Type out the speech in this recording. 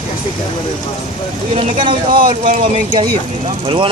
Inaonekana hao wameingia hivi.